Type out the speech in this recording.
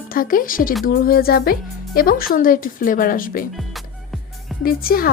থাকে সেটি দূর হয়ে যাবে এবং সুন্দর একটি ফ্লেভার আসবে। দিচ্ছি হাফ।